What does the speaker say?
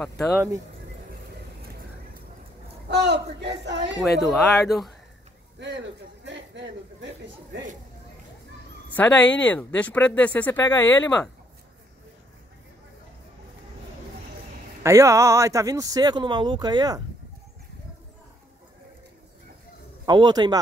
A Tami. Oh, por que saiu? O Eduardo. Vem, Lucas, vem, vem, Lucas, vem, peixe, vem. Sai daí, Nino. Deixa o preto descer, você pega ele, mano. Aí, ó, ó, tá vindo seco no maluco aí, ó. Ó o outro aí embaixo.